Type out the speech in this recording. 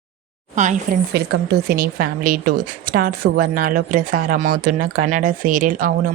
Hi friends, welcome to Cine Family 2. Star సువర్ణలో ప్రసారమవుతున్న Kannada serial అవును.